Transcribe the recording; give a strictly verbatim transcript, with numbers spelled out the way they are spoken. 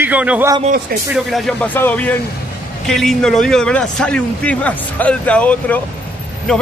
Chicos, nos vamos. Espero que la hayan pasado bien. Qué lindo, lo digo de verdad. Sale un tema, salta otro. Nos